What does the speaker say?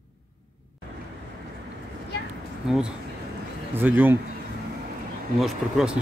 Вот, зайдем в наш прекраснейший.